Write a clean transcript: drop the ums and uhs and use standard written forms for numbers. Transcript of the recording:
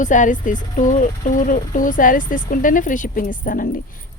2 శారీస్ తీసుకుంటేనే free shipping ఇస్తానండి.